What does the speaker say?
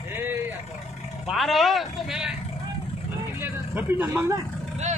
ಬಾರೋ. ನನ್ನ ಮಗನ.